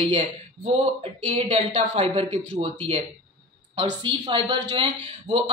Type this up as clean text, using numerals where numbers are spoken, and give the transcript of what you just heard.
है वो ए delta fibre के थ्रू होती है और सी फाइबर जो है वो।